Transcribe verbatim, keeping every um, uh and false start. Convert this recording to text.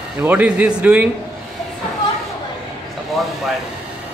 And what is this doing? It's a ball mobile.